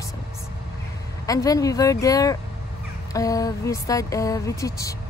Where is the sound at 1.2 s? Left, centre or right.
Centre.